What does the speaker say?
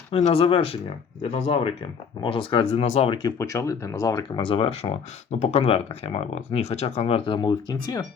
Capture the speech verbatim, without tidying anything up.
Ну і на завершення, динозаврики. Можна сказати, з динозавриків почали, динозавриками завершимо. Ну, по конвертах я маю на увазі. Ні, хоча конверти там були в кінці.